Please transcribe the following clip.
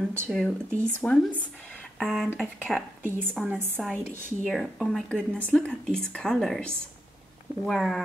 To these ones, and I've kept these on a side here. Oh my goodness, look at these colors. Wow.